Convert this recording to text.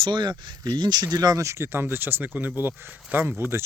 Соя і інші діляночки, там, де часнику не було, там буде.